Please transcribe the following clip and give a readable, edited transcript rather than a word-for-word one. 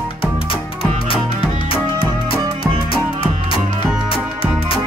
(no speech)